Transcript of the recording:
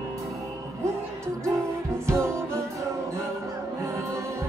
Winter time is over now.